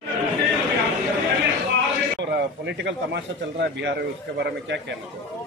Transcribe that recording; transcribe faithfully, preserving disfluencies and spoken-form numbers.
और पॉलिटिकल तमाशा चल रहा है बिहार में, उसके बारे में क्या कहना चाहते हैं?